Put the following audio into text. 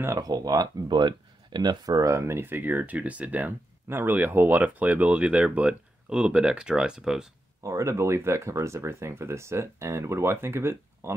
Not a whole lot, but enough for a minifigure or two to sit down. Not really a whole lot of playability there, but a little bit extra, I suppose. Alright, I believe that covers everything for this set, and what do I think of it?